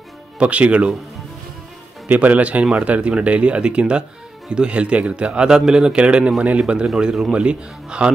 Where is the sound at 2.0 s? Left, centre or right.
Right; by 5.9 s centre.